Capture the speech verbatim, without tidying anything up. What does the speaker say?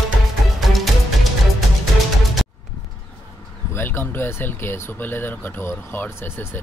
Welcome to S L K Super Leather Couture Horse Accessory.